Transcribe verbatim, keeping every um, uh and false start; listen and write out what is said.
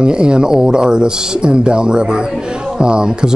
And old artists in Downriver, because um,